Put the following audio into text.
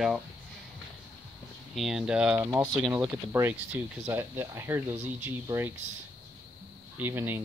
Out. And I'm also going to look at the brakes too, because I heard those EG brakes, even in